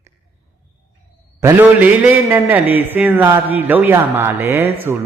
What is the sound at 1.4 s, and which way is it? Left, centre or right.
A man's voice, centre.